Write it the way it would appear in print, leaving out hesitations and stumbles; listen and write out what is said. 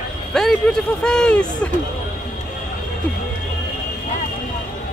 Very beautiful face.